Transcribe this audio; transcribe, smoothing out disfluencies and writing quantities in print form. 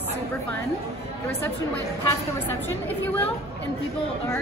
Super fun. The reception went past the reception, if you will, and people are